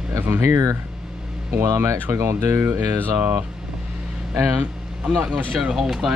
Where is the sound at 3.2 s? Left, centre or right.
Right.